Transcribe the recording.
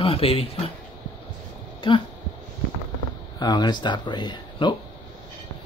Come on, baby. Come on. Come on. Oh, I'm going to stop right here. Nope.